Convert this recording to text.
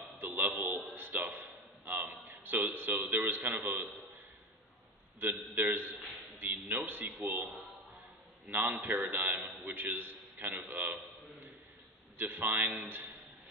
The level stuff. So there was kind of there's the NoSQL non-paradigm, which is kind of defined.